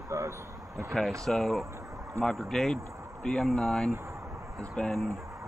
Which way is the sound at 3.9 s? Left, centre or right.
Right.